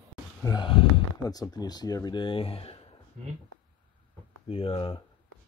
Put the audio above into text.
That's something you see every day. The